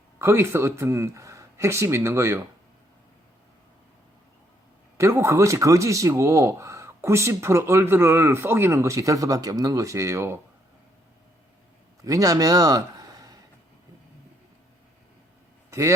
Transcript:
거기서 어떤 핵심이 있는 거예요. 결국 그것이 거짓이고 90% 얼들을 속이는 것이 될 수밖에 없는 것이에요. 왜냐하면.